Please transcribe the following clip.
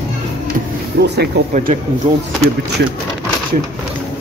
Großeinkauf bei Jack Jones hier, bitteschön. Bitteschön.